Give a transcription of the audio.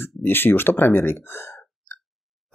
Jeśli już, to Premier League.